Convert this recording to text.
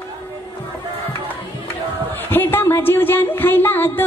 हेर्दामा जिउ ज्यान खाइ लाग्दो।